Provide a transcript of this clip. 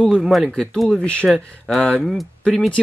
Маленькое туловище, примитивный.